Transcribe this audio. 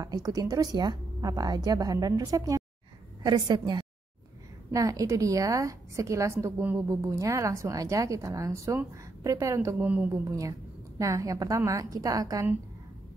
Ikutin terus ya, apa aja bahan dan resepnya. Nah, itu dia sekilas untuk bumbu-bumbunya. Langsung aja kita langsung prepare untuk bumbu-bumbunya. Nah, yang pertama kita akan